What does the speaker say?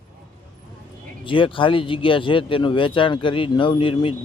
જે ખાલી જગ્યા છે તેનું વેચાણ કરી નવનિર્મિત.